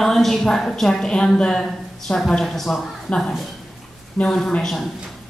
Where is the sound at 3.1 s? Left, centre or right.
Left.